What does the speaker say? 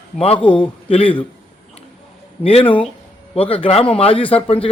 మాకు తెలియదు. నేను ఒక గ్రామ మాజీ సర్పంచ్.